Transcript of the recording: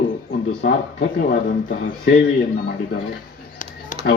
ಒಂದು ಸಾರ್ಥಕವಾದಂತಹ ಸೇವೆಯನ್ನು ಮಾಡಿದ್ದಾರೆ.